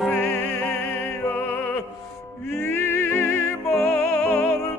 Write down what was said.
Wehe, immer.